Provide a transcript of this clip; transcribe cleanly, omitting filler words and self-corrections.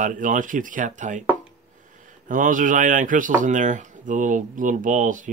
As long as you keep the cap tight. As long as there's iodine crystals in there, the little balls, you